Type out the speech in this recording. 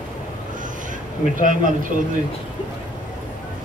Mitha Mal Chaudhary.